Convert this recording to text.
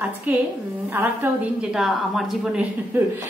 আজকে আর একটাও দিন যেটা আমার জীবনের।